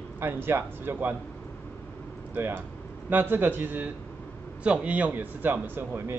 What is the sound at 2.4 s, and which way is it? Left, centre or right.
A man's voice, right.